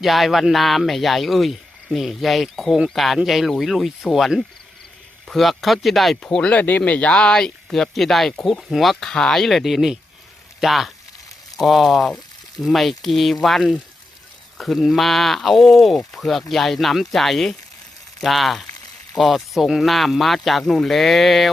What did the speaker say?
ยายวันนาแม่ยายเอ้ย นี่ยายโครงการยายหลุยลุยสวน เผือกเขาจะได้ผลเลยดิแม่ยาย เกือบจะได้ขุดหัวขายเลยดินี่ จ้า ก็ไม่กี่วัน ขึ้นมา โอ้ เผือกใหญ่หนำใจ จ้า ก็ส่งน้ำมาจากนู่นแล้ว